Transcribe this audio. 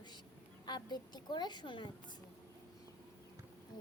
আবৃত্তি করে শোনাচ্ছি।